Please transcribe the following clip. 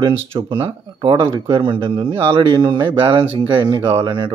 Students చొప్పున total requirement ఎంత ఉంది, ఆల్రెడీ ఎన్ని ఉన్నాయి, బ్యాలెన్స్ ఇంకా ఎన్ని కావాలనే.